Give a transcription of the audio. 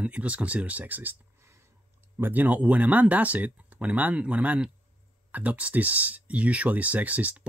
It was considered sexist. But you know, when a man does it, when a man adopts this usually sexist